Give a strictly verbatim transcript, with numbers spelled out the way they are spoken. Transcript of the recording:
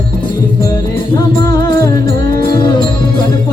खरे नमन.